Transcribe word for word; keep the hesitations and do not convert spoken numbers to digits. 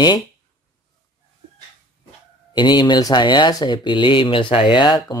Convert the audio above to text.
Ini email saya, saya pilih email saya.